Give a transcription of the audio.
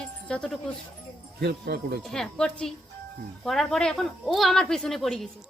যতটুকু হেল্প করেছে। হ্যাঁ করছি। করার পরে এখন ও আমার পেছনে পড়ে গেছে।